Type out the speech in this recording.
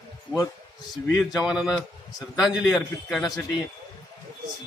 व वीर जवानांना श्रद्धांजली अर्पित करण्यासाठी.